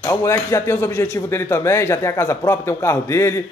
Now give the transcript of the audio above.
É um moleque que já tem os objetivos dele também, já tem a casa própria, tem o carro dele.